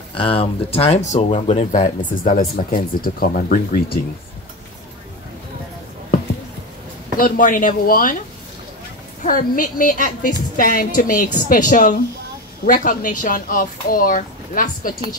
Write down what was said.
The time, so I'm going to invite Mrs. Dallas McKenzie to come and bring greetings. Good morning, everyone. Permit me at this time to make special recognition of our LASCO teacher.